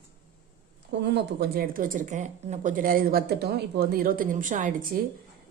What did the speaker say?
குங்குமப்பூ கொஞ்சம் எடுத்து வச்சுருக்கேன். இன்னும் கொஞ்சம் நேரம் இது வத்தட்டும். இப்போ வந்து 25 நிமிஷம் ஆயிடுச்சு.